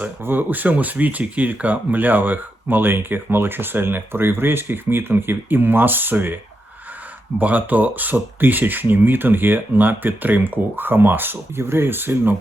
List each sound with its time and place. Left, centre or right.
0.0 s speech: right
7.3 s speech: right